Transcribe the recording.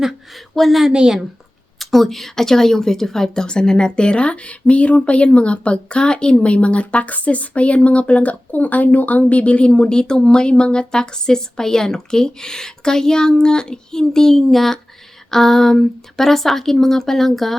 Wala na yan. Oh, at saka yung 55,000 na natira, mayroon pa yan mga pagkain, may mga taxes pa yan, mga palangga. Kung ano ang bibilhin mo dito, may mga taxes pa yan, okay? Kaya nga, hindi nga, para sa akin, mga palangga,